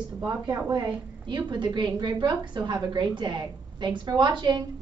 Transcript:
The Bobcat way. You put the great in Great Brook, so have a great day. Thanks for watching.